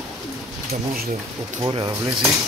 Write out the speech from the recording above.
Да може да отворя да влезе.